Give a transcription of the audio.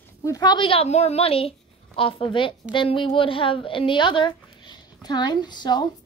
We probably got more money off of it than we would have in the other time, so.